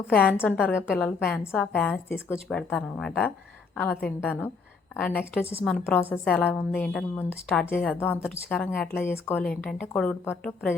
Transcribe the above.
Fans ఉంటారు కదా పిల్లల ఫ్యాన్స్, ఆ ఫ్యాన్స్ తీసుకొచ్చి పెడతారనమాట. అలా తింటాను. అండ్ నెక్స్ట్ వచ్చేసి మన ప్రాసెస్ ఎలా ఉంది ఏంటని ముందు స్టార్ట్ చేసేద్దాం. అంత రుచికరంగా ఎట్లా చేసుకోవాలి ఏంటంటే కోడిగుడ్డు పట్టు.